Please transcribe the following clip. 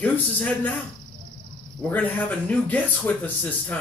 Goose is heading out. We're going to have a new guest with us this time.